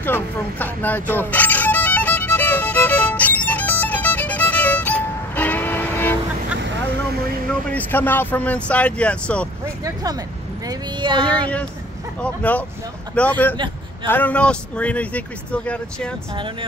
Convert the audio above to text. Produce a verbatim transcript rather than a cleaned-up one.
Come from Cotton Eye Joe. I don't know, Marina, nobody's come out from inside yet, so. Wait, they're coming. Maybe. Uh... Oh, here he is. Oh, no. No. No, but no, no. I don't know, Marina, you think we still got a chance? I don't know.